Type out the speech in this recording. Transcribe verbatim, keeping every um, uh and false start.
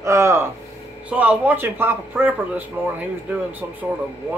Uh, so I was watching Papa Prepper this morning. He was doing some sort of one.